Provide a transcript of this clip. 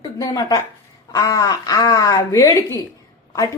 అనమాట. ఆ వేడికి అటు.